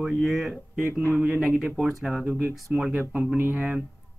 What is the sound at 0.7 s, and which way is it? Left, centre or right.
Speech, right.